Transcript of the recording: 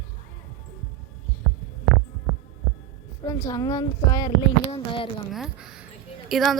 Friends, அங்கே வந்து தாயார் இல்லை, இங்கே தான் தாயார் இருக்காங்க. இதான்.